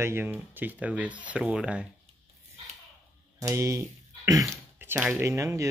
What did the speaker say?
យើងជិះទៅវាស្រួលដែរហើយខ្ចៅអីហ្នឹង។